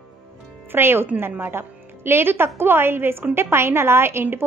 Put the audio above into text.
Fry అవుతుందన్నమాట. లేదు తక్కువ ఆయిల్ వేసుకుంటే పైన అలా ఎండిపో.